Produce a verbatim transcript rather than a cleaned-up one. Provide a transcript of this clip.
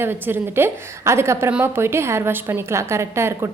வச்சுருந்துட்டு அதுக்கப்புறமா போயிட்டு hair wash பண்ணிக்கலாம். கரெக்டாக இருக்கும்.